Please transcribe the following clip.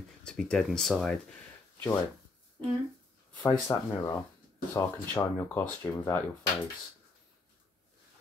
To be dead inside. Joy, face that mirror so I can show him your costume without your face.